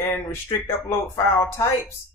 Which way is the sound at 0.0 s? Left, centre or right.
Left.